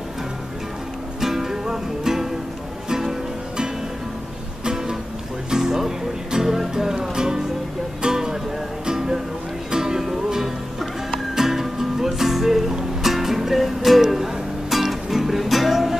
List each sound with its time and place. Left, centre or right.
1.2 s music: centre